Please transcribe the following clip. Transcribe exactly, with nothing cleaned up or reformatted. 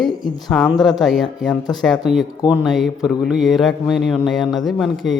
ఇది సాంద్రత ఎంత శాతం ఎక్కువ ఉన్నాయి పురుగులు, ఏ రకమైనవి ఉన్నాయి అన్నది మనకి.